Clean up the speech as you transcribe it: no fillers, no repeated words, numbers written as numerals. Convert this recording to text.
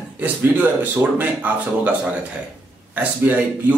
इस video episode में आप सबों का स्वागत है। SBI PO।